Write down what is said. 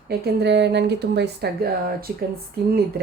ಏಕೆಂದರೆ ನನಗೆ ತುಂಬ ಇಷ್ಟ ಚಿಕನ್ ಸ್ಕಿನ್ ಇದ್ದರೆ.